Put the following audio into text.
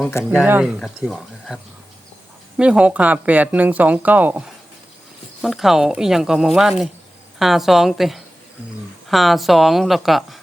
กันยาเลยครับที่ออกนะครับ มี658 129มันเข้าอีหยังก็เมื่อวานนี่52ติ อืม 52แล้วก็